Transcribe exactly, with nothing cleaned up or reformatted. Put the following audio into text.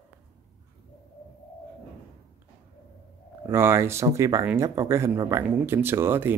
Rồi sau khi bạn nhấp vào cái hình mà bạn muốn chỉnh sửa thì.